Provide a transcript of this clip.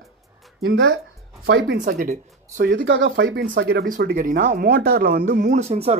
இந்த 5 பின் socket. So எதுக்காக 5 பின் socket அப்படின்னு சொல்லிட்டு கேட்டிங்கன்னா, மோட்டாரில் வந்து 3 சென்சார்.